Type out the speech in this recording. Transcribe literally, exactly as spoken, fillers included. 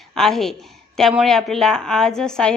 आहे. त्यामुळे आपल्याला आज सायं.